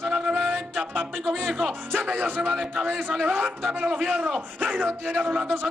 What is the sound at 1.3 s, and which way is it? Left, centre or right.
Speech, centre.